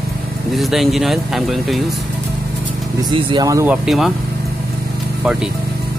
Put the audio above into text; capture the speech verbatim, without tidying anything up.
This is the engine oil I am going to use. This is Yamalube Optima forty.